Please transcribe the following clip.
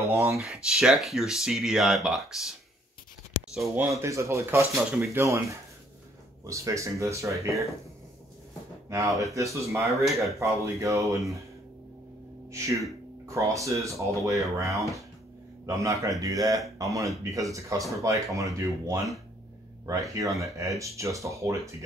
Along, check your CDI box. So one of the things I told the customer I was gonna be doing was fixing this right here. Now, if this was my rig, I'd probably go and shoot crosses all the way around, but I'm not gonna do that. Because it's a customer bike, I'm gonna do one right here on the edge just to hold it together.